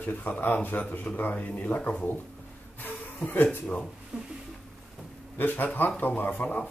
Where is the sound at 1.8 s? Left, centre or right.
Centre.